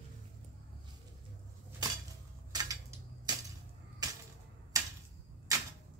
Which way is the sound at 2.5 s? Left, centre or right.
Centre.